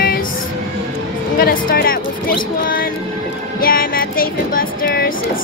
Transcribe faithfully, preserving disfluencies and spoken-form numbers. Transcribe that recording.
I'm gonna start out with this one. Yeah, I'm at Dave and Buster's. It's